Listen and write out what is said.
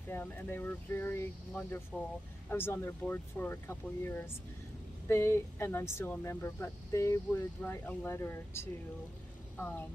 Them, and they were very wonderful. I was on their board for a couple years. And I'm still a member, but they would write a letter to